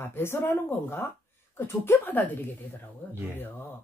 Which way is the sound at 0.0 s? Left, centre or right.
Left.